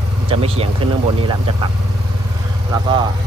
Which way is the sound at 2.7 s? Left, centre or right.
Centre.